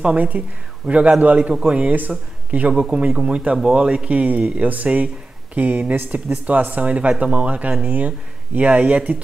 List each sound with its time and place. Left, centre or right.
0.0 s speech: right
1.8 s speech: right
2.7 s speech: centre